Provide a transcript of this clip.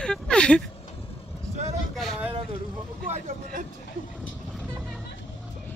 Sero ngaraera ruho. Uko aja mulete.